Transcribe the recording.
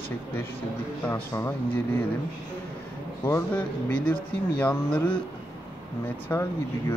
Gerçekleştirdikten sonra inceleyelim. Bu arada belirttiğim yanları metal gibi.